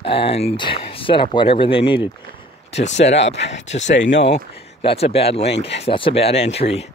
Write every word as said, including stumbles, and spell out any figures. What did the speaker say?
and set up whatever they needed to set up to say, no, that's a bad link, that's a bad entry.